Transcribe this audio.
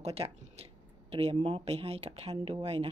ก็จะ เตรียมมอบไปให้กับท่านด้วยนะ